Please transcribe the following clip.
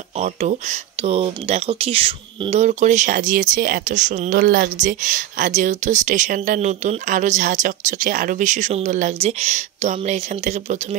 Auto. তো দেখো কি সুন্দর করে সাজিয়েছে, এত সুন্দর লাগছে। আর যেহেতু স্টেশনটা নতুন, আরও ঝাঁ চকচকে, আরও বেশি সুন্দর লাগছে। তো আমরা এখান থেকে প্রথমে।